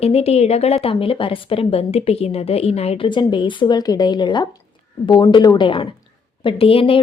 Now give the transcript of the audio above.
എന്നിട്ട് ഈ ഇഴകളെ തമ്മിൽ പരസ്പരം ബന്ധിപ്പിക്കുന്നത് ഈ നൈട്രജൻ ബേസുകൾക്കിടയിലുള്ള ബോണ്ടിലൂടെയാണ്. അപ്പോൾ DNA.